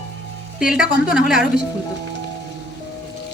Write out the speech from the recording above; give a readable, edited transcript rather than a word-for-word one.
তেলটা কম তো, না হলে আরো বেশি ফুলতো।